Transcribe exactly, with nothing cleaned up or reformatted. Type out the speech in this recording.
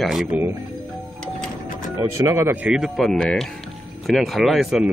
아니고. 어, 지나가다 개이득 봤네. 그냥 갈라 했었는데.